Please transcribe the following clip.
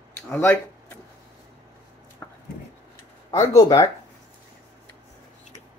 I'll go back.